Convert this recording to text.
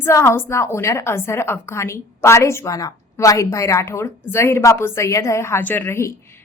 હાઉસના ઓનર અઝહર અફઘાની પાલેજવાલા, વાહિદભાઈ રાઠોડ, ઝહીર બાપુ સૈયદે હાજર રહી.